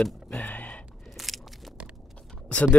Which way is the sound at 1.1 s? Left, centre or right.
Centre.